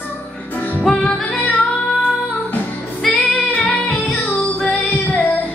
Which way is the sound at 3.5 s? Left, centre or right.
Left.